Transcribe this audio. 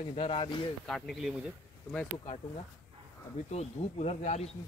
इधर आ रही है काटने के लिए मुझे, तो मैं इसको काटूंगा। अभी तो धूप उधर से आ रही है इतनी।